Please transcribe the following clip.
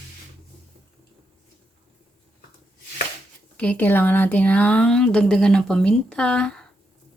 Okay, kailangan natin ng dagdagan ng paminta.